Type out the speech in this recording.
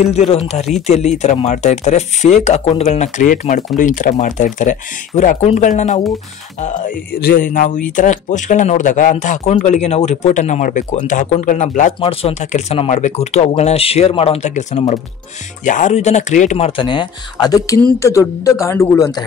ಇಲ್ದಿರುವಂತಹ ರೀತಿಯಲ್ಲಿ ಈ ಥರ ಮಾಡ್ತಾ ಇರ್ತಾರೆ. ಫೇಕ್ ಅಕೌಂಟ್ಗಳನ್ನ ಕ್ರಿಯೇಟ್ ಮಾಡಿಕೊಂಡು ಈ ಥರ ಮಾಡ್ತಾ ಇರ್ತಾರೆ. ಇವರ ಅಕೌಂಟ್ಗಳನ್ನ ನಾವು ಈ ಥರ ಪೋಸ್ಟ್ಗಳನ್ನ ನೋಡಿದಾಗ ಅಂತಹ ಅಕೌಂಟ್ಗಳಿಗೆ ನಾವು ರಿಪೋರ್ಟನ್ನು ಮಾಡಬೇಕು, ಅಂತಹ ಅಕೌಂಟ್ಗಳನ್ನ ಬ್ಲಾಕ್ ಮಾಡಿಸುವಂಥ ಕೆಲಸನ ಮಾಡಬೇಕು ಹೊರತು ಅವುಗಳನ್ನ ಶೇರ್ ಮಾಡುವಂಥ ಕೆಲಸನ ಮಾಡಬೇಕು. ಯಾರು ಇದನ್ನು ಕ್ರಿಯೇಟ್ ಮಾಡ್ತಾನೆ ಅದಕ್ಕಿಂತ ದೊಡ್ಡ ಗಾಂಡುಗಳು ಅಂತ.